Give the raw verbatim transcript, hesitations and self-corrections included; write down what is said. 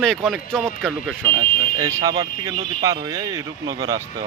অনেক অনেক চমৎকার লোকেশন। আচ্ছা, এই সাভার থেকে নদী পার হয়ে এই রূপনগর আসতে।